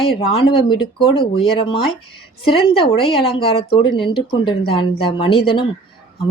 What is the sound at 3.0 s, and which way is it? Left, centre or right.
Speech, left.